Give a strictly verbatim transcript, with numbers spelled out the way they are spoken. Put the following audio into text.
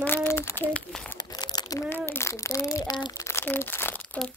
Tomorrow is Christmas. Tomorrow is the day after.